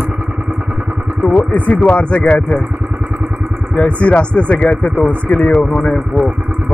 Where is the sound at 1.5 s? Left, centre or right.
Left.